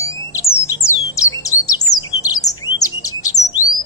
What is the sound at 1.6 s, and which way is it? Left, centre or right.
Chirp, centre.